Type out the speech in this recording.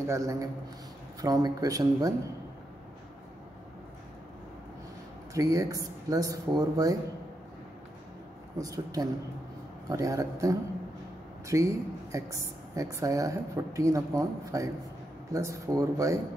निकाल लेंगे। From equation 1, 3x plus 4y to 10, और यहाँ रखते हैं 3x, x आया है 14/5 plus 4y।